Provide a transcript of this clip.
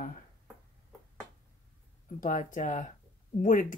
But would it